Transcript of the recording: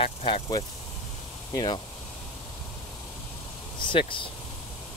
Backpack with, you know, 6